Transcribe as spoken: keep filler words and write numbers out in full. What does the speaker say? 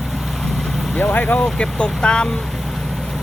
เดี๋ยวให้เขาเก็บตกตาม